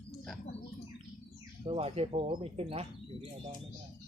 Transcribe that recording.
สวายเทโพก็ไม่ขึ้นนะ อยู่ที่เอาได้ไม่ได้